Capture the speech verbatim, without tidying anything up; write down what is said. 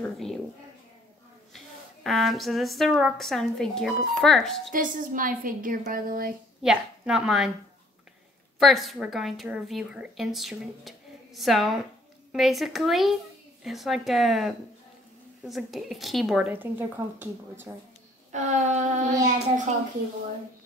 Review. Um, so this is the Roxanne figure, but first... This is my figure, by the way. Yeah, not mine. First, we're going to review her instrument. So, basically, it's like a, it's like a keyboard. I think they're called keyboards, right? Uh, yeah, they're called keyboards.